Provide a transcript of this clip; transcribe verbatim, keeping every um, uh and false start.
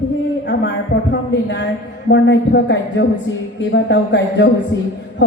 আমাৰ প্ৰথম দিনাৰ বৰ্ণাঢ্য কাৰ্যসূচীৰ কেইবাটাও কাৰ্যসূচী।